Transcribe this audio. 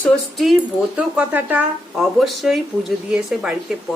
ষষ্ঠীর ব্রত কথাটা অবশ্যই পুজো দিয়ে এসে বাড়িতে।